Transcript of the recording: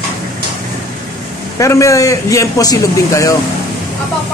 Pero may liempo silog din kayo. Apo.